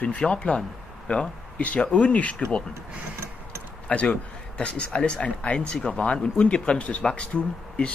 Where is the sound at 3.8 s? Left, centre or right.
Left.